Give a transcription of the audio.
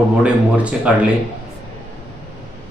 मोठे मोर्चे काढले.